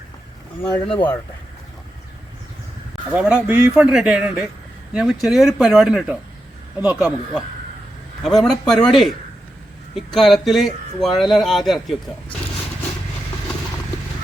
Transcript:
നന്നായിട്ടൊന്ന് വാഴട്ടെ. അപ്പോൾ നമ്മുടെ ബീഫ് റെഡി ആയിട്ടുണ്ട്. ഇനി നമുക്ക് ചെറിയൊരു പരിപാടി ഉണ്ട് കേട്ടോ, അത് നോക്കാം നമുക്ക്. വാ. അപ്പോൾ നമ്മുടെ പരിപാടി ഈ കലത്തിൽ വാഴല ആദ്യം ഇറക്കി വെക്കുക.